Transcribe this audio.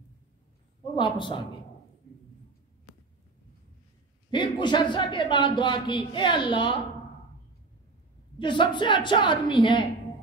और वापस आ गए। फिर कुछ अरसा के बाद दुआ की, ए अल्लाह, जो सबसे अच्छा आदमी है।